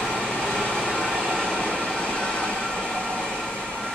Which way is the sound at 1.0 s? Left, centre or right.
Centre.